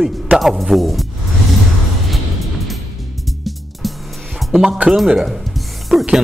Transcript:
Oitavo, uma câmera. Por que